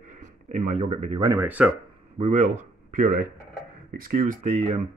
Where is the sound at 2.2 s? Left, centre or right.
Right.